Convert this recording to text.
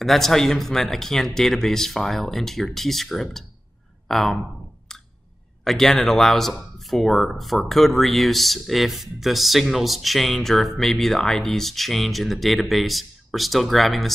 And that's how you implement a canned database file into your TScript. Again, it allows for code reuse. If the signals change or if maybe the IDs change in the database, we're still grabbing the